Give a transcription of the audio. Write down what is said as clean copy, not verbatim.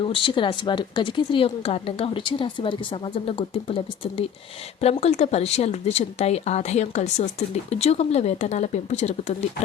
వృశ్చిక రాశివారు గజకేసరి యోగం కారణంగా వృశ్చిక రాశి వారికి సమాజంలో గుర్తింపు లభిస్తుంది. ప్రముఖులతో పరిచయాలు వృద్ధి చెందుతాయి. ఆదాయం కలిసి వస్తుంది. ఉద్యోగంలో వేతనాల పెంపు జరుగుతుంది.